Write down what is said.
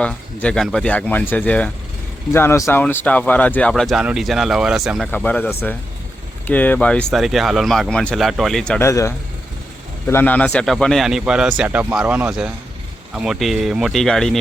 જે ગણપતિ આગમન છે, જે જાનો સાઉન્ડ સ્ટાફવાળા, જે આપણા જાનુ ડીજેના લવર હશે એમને ખબર જ હશે કે 22 તારીખે હાલોલમાં આગમન છે. એટલે આ ટોલી ચડે છે. પેલા નાના સેટઅપ નહીં, આની પર સેટઅપ મારવાનો છે. આ મોટી મોટી ગાડીની.